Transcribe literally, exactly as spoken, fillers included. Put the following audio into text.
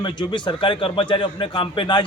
में जो भी सरकारी कर्मचारी अपने काम पे ना।